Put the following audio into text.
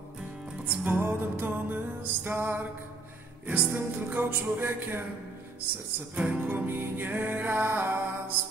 A pod spodem Tony Stark. Jestem tylko człowiekiem, serce pękło mi nieraz.